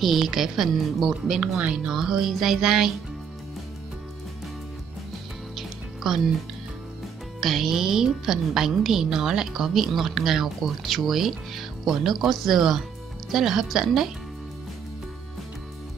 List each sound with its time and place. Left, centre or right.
0.0 s a woman's voice: centre
1.4 s speech: right
1.9 s music: centre
5.6 s music: centre
7.3 s a woman's voice: centre
13.3 s music: centre